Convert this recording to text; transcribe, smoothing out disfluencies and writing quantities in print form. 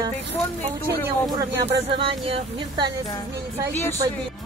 Получение уровня образования, ментальность изменится, IQ поднимется.